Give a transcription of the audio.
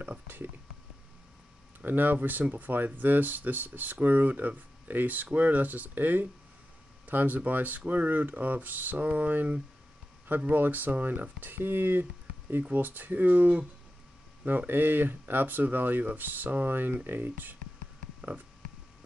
Of t. And now if we simplify this, this square root of a squared, that's just a, times it by square root of sine, hyperbolic sine of t equals 2. Now a absolute value of sine h of